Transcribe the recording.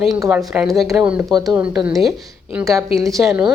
ఇంక వాళ్ళ ఫ్రెండ్ దగ్గర ఉండిపోతూ ఉంటుంది. ఇంకా పిలిచాను.